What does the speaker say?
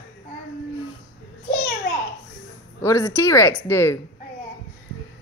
T-Rex. What does a T-Rex do?